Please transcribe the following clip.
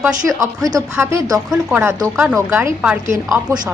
পাশে অবৈধভাবে দখল করা দোকান ও গাড়ি পার্কিং অপসারণ।